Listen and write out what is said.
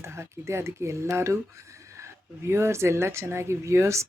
ಹಾಕಿದ್ದೆ. ಅದಕ್ಕೆ ಎಲ್ಲರೂ ವ್ಯೂವರ್ಸ್ ಎಲ್ಲ ಚೆನ್ನಾಗಿ ವ್ಯೂವರ್ಸ್.